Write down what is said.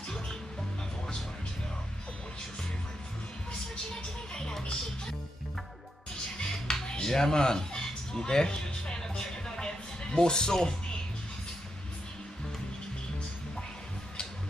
Yeah, man. See there? Bosso.